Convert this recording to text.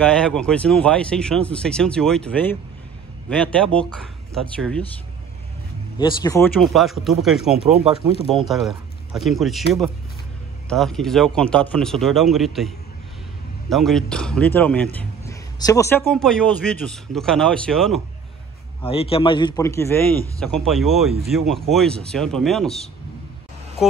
Alguma coisa assim, não vai, sem chance. No 608 veio, vem até a boca, tá de serviço. Esse aqui foi o último plástico tubo que a gente comprou, um plástico muito bom, tá, galera? Aqui em Curitiba, tá? Quem quiser o contato fornecedor, dá um grito aí. Dá um grito, literalmente. Se você acompanhou os vídeos do canal esse ano, aí quer mais vídeo por ano que vem, se acompanhou e viu alguma coisa, esse ano pelo menos,